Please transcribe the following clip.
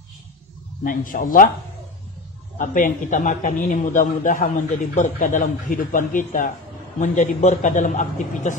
Nah, insya Allah apa yang kita makan ini mudah-mudahan menjadi berkah dalam kehidupan kita, menjadi berkah dalam aktivitas.